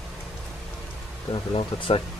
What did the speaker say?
Chúng ta phải lau thật sạch.